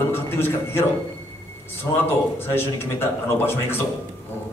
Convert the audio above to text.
の勝手口から逃げろ。その後最初に決めたあの場所へ行くぞ。